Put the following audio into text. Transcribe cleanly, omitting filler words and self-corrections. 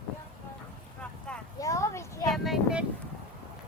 Ja, vi Ge mig.